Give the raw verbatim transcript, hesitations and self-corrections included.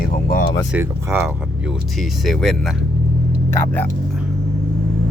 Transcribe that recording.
ผมก็มาซื้อกับข้าวครับ อยู่ที่เซเว่นนะ กลับแล้ว